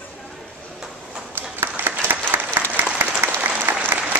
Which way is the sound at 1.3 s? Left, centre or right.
Right.